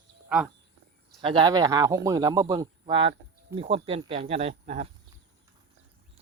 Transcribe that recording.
อ่ะ ขยายไปหา6 มื้อแล้วมาเบิ่งว่ามีความเปลี่ยนแปลงจังไดนะครับ